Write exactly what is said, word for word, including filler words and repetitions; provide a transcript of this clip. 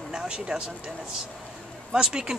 Now she doesn't, and it's must be.